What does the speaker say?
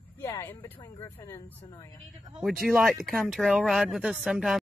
Yeah, in between Griffin and Senoia. Would you like to come trail ride with us sometime?